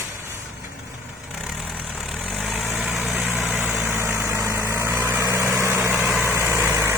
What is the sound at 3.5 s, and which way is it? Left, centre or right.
Vehicle, right.